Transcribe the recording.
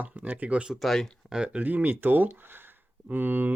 Jakiegoś tutaj limitu.